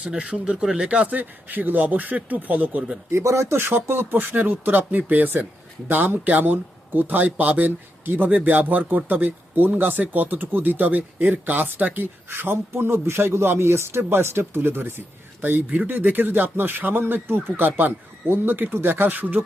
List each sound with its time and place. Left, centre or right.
0.1 s speech: right
1.1 s a man's voice: right
3.1 s a man's voice: right
3.6 s a man's voice: right
12.3 s a man's voice: right